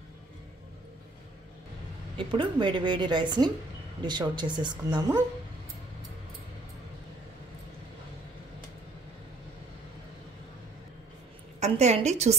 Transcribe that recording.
ఇప్పుడు వేడి వేడి రైస్ని డిష్ అవుట్ చేసేసుకుందాము. అంతే అండి.